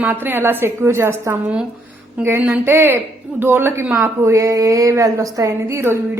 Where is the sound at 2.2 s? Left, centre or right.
Centre.